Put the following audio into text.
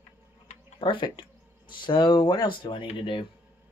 Perfect. So, what else do I need to do?